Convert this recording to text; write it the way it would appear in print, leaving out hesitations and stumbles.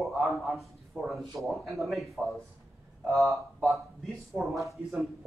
ARM, ARM64, and so on, and the makefiles. But this format isn't